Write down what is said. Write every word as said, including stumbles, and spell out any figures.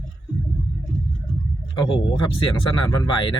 โอ้โหครับเสียงสนั่นหวั่นไหวนะ